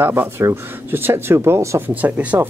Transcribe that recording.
That back through. Just take two bolts off and take this off.